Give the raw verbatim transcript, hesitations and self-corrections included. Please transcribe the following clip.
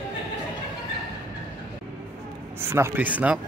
Snappy snap.